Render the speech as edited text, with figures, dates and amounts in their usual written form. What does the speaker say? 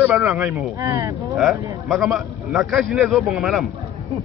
Bano na ngai moko. Makambo na kasi nde ezobonga malamu.